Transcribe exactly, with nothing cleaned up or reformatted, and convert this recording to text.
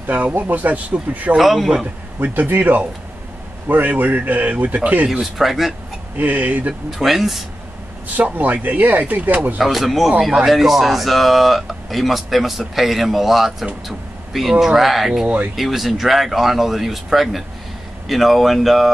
Uh, what was that stupid show Come. with, with DeVito? Where, where uh, with the kids? Uh, he was pregnant. Yeah, the, Twins? Something like that. Yeah, I think that was. That was a movie. Oh, my And then he God. says uh, he must. They must have paid him a lot to, to be in Oh, drag. boy. He was in drag, Arnold, and he was pregnant. You know, and. Uh,